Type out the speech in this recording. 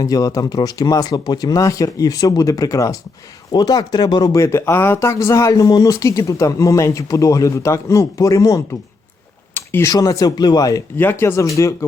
Діло там трошки, масло потім нахер, і все буде прекрасно. Отак треба робити. А так в загальному, ну скільки тут там моментів по догляду, так? Ну, по ремонту. І що на це впливає? Як я завжди.